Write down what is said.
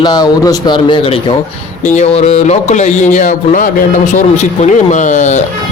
எல்லா ஒரிஜினல் ஸ்பேருமே கிடைக்கும். நீங்கள் ஒரு லோக்கலில் இருக்கீங்க அப்படின்னா டேரெக்டாக ஷோரூம் விசிட் பண்ணி நம்ம.